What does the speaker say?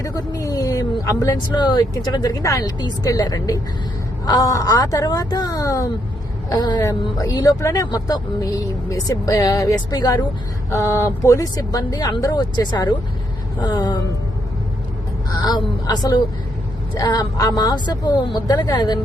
ఐదుగురిని అంబులెన్స్ లో ఎక్కించడం జరిగింది. ఆయన తీసుకెళ్లారండి. ఆ తర్వాత ఈ లోపలనే మొత్తం మీ ఎస్పీ గారు, పోలీస్ సిబ్బంది అందరూ వచ్చేసారు. అసలు ఆ మాంసపు ముద్దలు కాదండి.